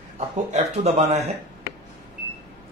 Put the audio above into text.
आपको F2 दबाना है।